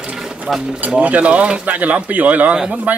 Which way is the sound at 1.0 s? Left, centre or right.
Right.